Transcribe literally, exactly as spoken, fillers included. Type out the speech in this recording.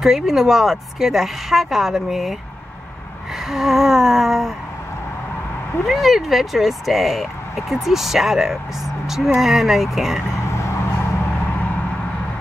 Scraping the wall, it scared the heck out of me. What an adventurous day. I can see shadows. No, you can't.